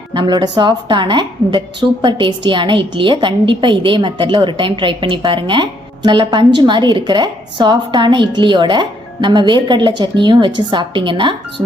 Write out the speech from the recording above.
நம்மளோட சாஃப்டான இந்த சூப்பர் டேஸ்டியான இட்லியை கண்டிப்பாக இதே மெத்தடில் ஒரு டைம் ட்ரை பண்ணி பாருங்க. நல்லா பஞ்சு மாதிரி இருக்கிற சாஃப்டான இட்லியோட நம்ம வேர்க்கடலை சட்னியும் வச்சு சாப்பிட்டீங்கன்னா.